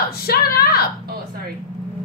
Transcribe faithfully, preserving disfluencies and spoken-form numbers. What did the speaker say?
Shut up! Oh, sorry.